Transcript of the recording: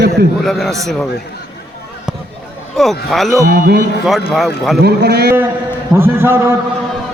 গোল হবে না সেভ হবে? ও ভালো শট, ভালো। গোল করে হোসেন শাহ রোড।